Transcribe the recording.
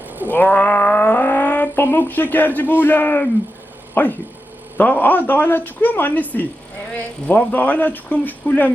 Vaa, pamuk şekerci Buğlem. Ay daha hala çıkıyor mu annesi? Evet. Vav, daha hala çıkıyormuş Buğlem.